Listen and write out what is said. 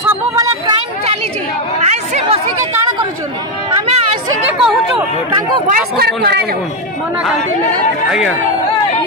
ସବୁବେଳେ କ୍ରାଇମ୍ ଚାଲିଛି। ଆଇସି ବସିକି କାଣା କରୁଛନ୍ତି? ଆମେ ଆଇସିକି କହୁଛୁ, ତାଙ୍କୁ ବହିଷ୍କାର କରାଯାଉ। ମୋ ନାଁ ଶାନ୍ତି ମେହେର। ଆଜ୍ଞା।